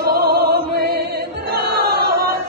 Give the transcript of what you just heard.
Ми.